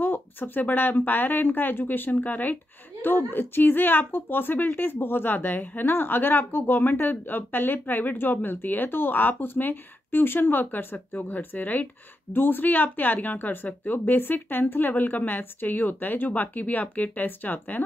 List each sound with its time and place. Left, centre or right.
0.0 s speech: left